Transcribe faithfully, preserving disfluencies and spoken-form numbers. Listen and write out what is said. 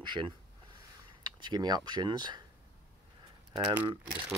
To give me options. Um, just